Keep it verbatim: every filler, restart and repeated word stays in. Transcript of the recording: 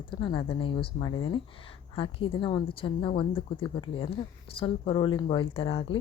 ನಾನು ಅದನ್ನೇ ಯೂಸ್ ಮಾಡಿದ್ದೀನಿ. ಹಾಕಿ ಇದನ್ನು ಒಂದು ಚೆನ್ನಾಗಿ ಒಂದು ಕುದಿ ಬರಲಿ, ಅಂದರೆ ಸ್ವಲ್ಪ ರೋಲಿಂಗ್ ಬಾಯ್ಲ್ ಥರ ಆಗಲಿ.